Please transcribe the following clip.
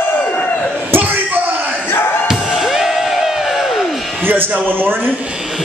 Party Bye! You guys got one more in you?